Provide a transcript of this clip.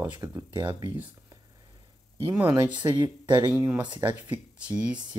Lógica do The Abyss. E, mano, a gente estaria em uma cidade fictícia.